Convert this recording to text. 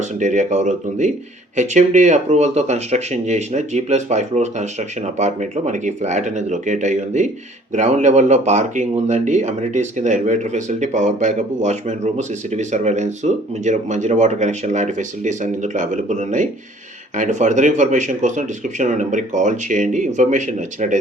Area cover అవుతుంది. HMDA అప్రూవల్తో construction చేసిన G+5 floors construction అపార్ట్మెంట్లో మనకి ఫ్లాట్ అనేది లొకేట్ అయ్యి ఉంది. గ్రౌండ్ లెవెల్లో పార్కింగ్ ఉందండి. అమ్యూనిటీస్ కింద elevator facility, power backup, watchman room, CCTV surveillance, Manjira water connection లాంటి ఫెసిలిటీస్ అన్ని ఇందులో అవైలబుల్ ఉన్నాయి. And further information కోసం డిస్క్రిప్షన్ నెంబర్కి కాల్ చేయండి. ఇన్ఫర్మేషన్ నచ్చినట్టయితే.